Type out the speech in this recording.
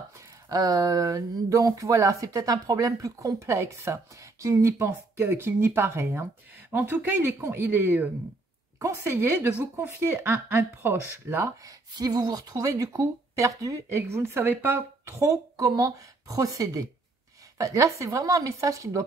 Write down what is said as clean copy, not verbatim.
Donc voilà, c'est peut-être un problème plus complexe qu'il n'y pense, qu'il n'y paraît. Hein. En tout cas, il est conseillé de vous confier à un proche, là, si vous vous retrouvez du coup perdu et que vous ne savez pas trop comment procéder. Enfin, là, c'est vraiment un message qui ne doit